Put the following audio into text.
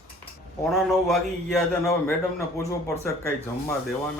8:45 વાગી ગયા છે અને હવે મેડમને પૂછવું પડશે કે કઈ જમવા દેવાના.